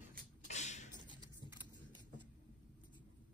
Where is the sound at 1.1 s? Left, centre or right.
Centre.